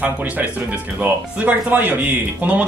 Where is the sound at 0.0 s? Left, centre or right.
Right.